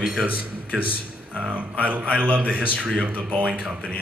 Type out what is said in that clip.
Because I love the history of the Boeing Company.